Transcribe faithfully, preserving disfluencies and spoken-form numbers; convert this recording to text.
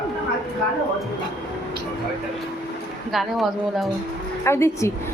গালে হজমোলা। আমি দিচ্ছি।